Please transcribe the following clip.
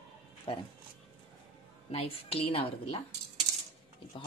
பாருங்க, நைஃப் க்ளீனாக வருதுல்ல. இப்போ.